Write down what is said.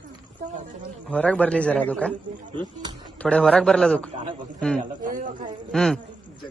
ಹೊರಗೆ ಬರ್ಲಿ ಜರ ಅದಕ್ಕ, ಥೋಡೆ ಹೊರಗೆ ಬರ್ಲ ಅದಕ್ಕೆ. ಹ್ಮ್ ಹ್ಮ್.